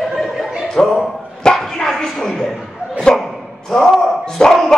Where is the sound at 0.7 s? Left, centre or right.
Centre.